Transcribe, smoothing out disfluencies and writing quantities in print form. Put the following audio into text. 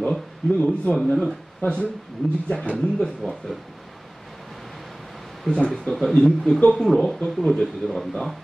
거. 이건 어디서 왔냐면 사실은 움직이지 않는 것에서 왔어요. 그렇지 않겠습니까? 그러니까 거꾸로 이제 되돌아갑니다.